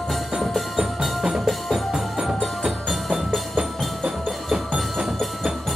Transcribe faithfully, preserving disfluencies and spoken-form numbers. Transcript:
(no speech)